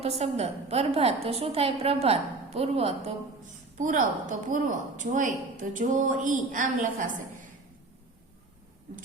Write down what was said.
શબ્દ. પ્રભાત તો શું થાય? પ્રભાત. પૂર્વ તો પૂરવ તો પૂર્વ. જોઈ તો જો ઈ, આમ લખાશે.